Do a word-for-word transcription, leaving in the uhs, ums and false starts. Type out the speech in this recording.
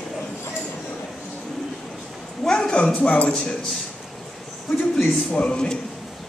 Welcome to our church. Would you please follow me?